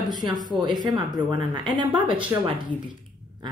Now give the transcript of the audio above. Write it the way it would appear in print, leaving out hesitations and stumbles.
Abusuafoɔ, yɛfrɛ me Aberewa Nana. Ɛnɛ mba abɛkyerɛ wo adeɛ bi.